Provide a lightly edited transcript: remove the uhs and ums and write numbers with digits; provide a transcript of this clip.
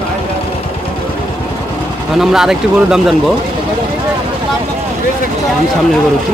এখন আমরা আরেকটি গরুর দাম জানবো। সামনের গরুটি।